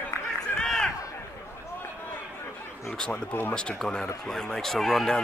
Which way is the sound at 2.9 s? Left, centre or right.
Centre.